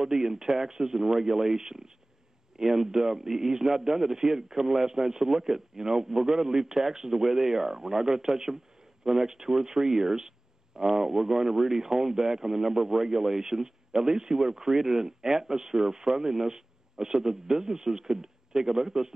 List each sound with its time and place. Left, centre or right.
0.0 s speech: centre